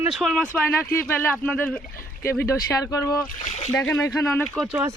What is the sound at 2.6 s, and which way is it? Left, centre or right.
Speech, left.